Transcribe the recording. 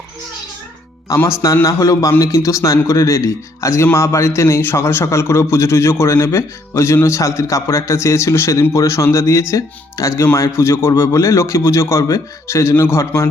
আমার স্নান না হলেও বামনি কিন্তু স্নান করে রেডি। আজকে মা বাড়িতে নেই, সকাল সকাল করে পুজো টুজো করে নেবে, ওই জন্য ছালতির কাপড় একটা চেয়েছিল, সেদিন পরে সন্ধ্যা দিয়েছে। আজকে মায়ের পুজো করবে বলে, লক্ষ্মী পুজো করবে, সেই জন্য ঘট মাট।